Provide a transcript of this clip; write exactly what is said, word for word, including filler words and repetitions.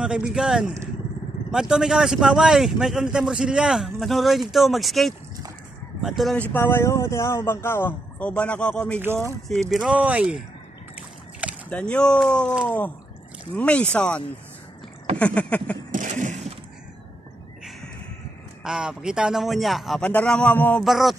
Mga kaibigan. Madto may ka si Paway, may kami tayo Morcilla, manuroy dito mag-skate. Madto lang si Paway oh, ito na bangka oh. Kauban ako ako amigo, si Biroy. Danyo Mason. Ah, pakita na mo niya. Ah, pandar na mo mo barot.